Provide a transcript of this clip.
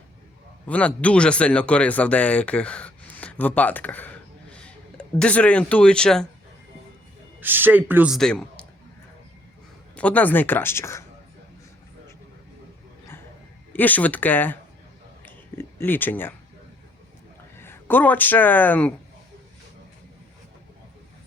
Вона дуже сильно корисна в деяких випадках. Дезорієнтуюча, ще й плюс дим. Одна з найкращих. І швидке лічення. Коротше.